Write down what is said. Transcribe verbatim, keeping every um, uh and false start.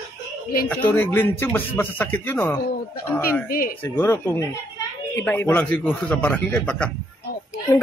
Glenn Chong. Attorney Glenn Chong, mas masasakit yun, oh. Oo, ang tindi. Siguro kung Iba-iba. Kulang siguro sa barangay, baka. Opo.